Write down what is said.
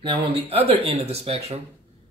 Now, on the other end of the spectrum,